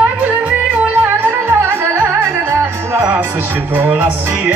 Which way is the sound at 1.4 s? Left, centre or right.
Right.